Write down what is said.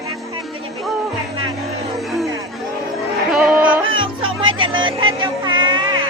โอ้ พระองค์ทรงพระเจริญท่านเจ้าค่ะ